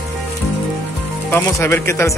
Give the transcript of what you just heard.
Vamos a ver qué tal.